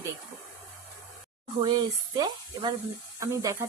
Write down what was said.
দেখব। হয়ে এসছে। এবার আমি দেখা।